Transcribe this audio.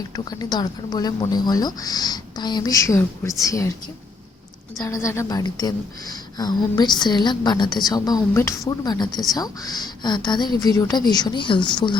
একটুখানি দরকার বলে মনে হলো, তাই আমি শেয়ার করছি আর কি। যারা যারা বাড়িতে হোমমেড সেরেলাক বানাতে চাও বা হোমমেড ফুড বানাতে চাও, তাদের এই ভিডিওটা ভীষণই হেল্পফুল।